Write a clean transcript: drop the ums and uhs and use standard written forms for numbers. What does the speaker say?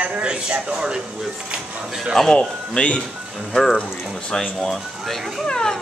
They started with. I'm on me and her on the same one. They.